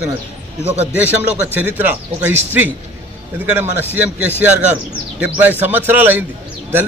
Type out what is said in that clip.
ఇది ఒక దేశంలో ఒక చరిత్ర, ఒక హిస్టరీ. ఎందుకంటే మన సీఎం కేసీఆర్ గారు 70 సంవత్సరాలు అయింది.